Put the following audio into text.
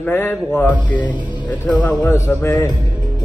Man walking until I was a man.